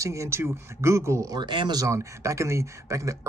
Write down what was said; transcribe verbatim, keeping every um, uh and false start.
Into Google or Amazon back in the back in the